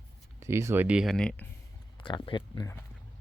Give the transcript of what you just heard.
สีสวยดีคันนี้ กากเพชรนะครับ